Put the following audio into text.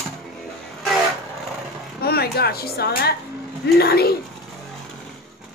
Oh my gosh, you saw that? Nani?